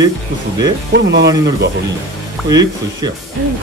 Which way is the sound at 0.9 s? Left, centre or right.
Right.